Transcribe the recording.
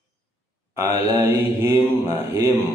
Alaihim, nah him.